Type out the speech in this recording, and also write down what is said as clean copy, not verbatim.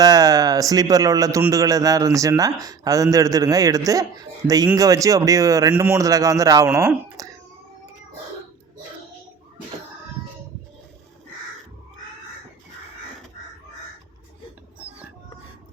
ஸ்லீப்பரில் உள்ள துண்டுகள் எதாவது இருந்துச்சுன்னா அது வந்து எடுத்துடுங்க. எடுத்து இந்த இங்கே வச்சு அப்படியே 2-3 தடவை வந்து ராவணும்.